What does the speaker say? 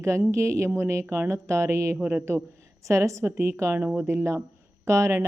ಗಂಗೆ ಯಮುನೆ ಕಾಣುತ್ತಾರೆಯೇ ಹೊರತು ಸರಸ್ವತಿ ಕಾಣುವುದಿಲ್ಲ. ಕಾರಣ.